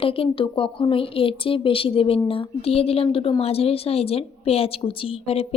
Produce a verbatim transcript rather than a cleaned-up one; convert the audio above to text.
এটা কিন্তু কখনোই এর চেয়ে বেশি দেবেন না। দিয়ে দিলাম দুটো মাঝারি সাইজের পেঁয়াজ কুচি। এবারে।